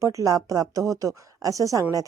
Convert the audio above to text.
लाभ प्राप्त होतो असं सांगण्यात.